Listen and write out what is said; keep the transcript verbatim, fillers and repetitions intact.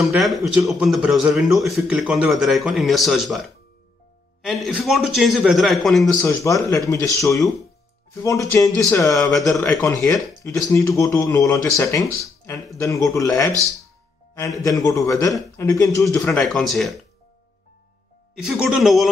Tab, which will open the browser window if you click on the weather icon in your search bar. And if you want to change the weather icon in the search bar, let me just show you. If you want to change this uh, weather icon here, you just need to go to Nova Launcher settings and then go to labs and then go to weather, and you can choose different icons here. If you go to Nova